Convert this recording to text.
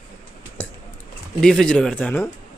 Deep ఫ్రిడ్జ్లో పెడతాను.